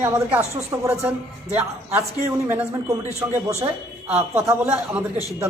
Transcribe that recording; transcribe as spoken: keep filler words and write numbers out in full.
আমাদেরকে আশ্বস্ত করেছেন যে আজকেই উনি ম্যানেজমেন্ট কমিটির সঙ্গে বসে আহ, কথা বলে আমাদেরকে সিদ্ধান্ত।